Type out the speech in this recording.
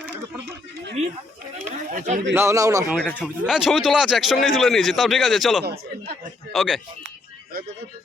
নাও নাও নাও। হ্যাঁ, ছবি তোলা আছে, একসঙ্গেই তুলে নিয়েছি, তাও ঠিক আছে, চলো। ওকে।